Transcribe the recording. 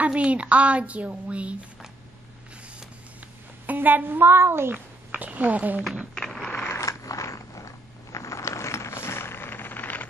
I mean, arguing. And then Molly came.